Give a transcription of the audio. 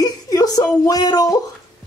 You're so little.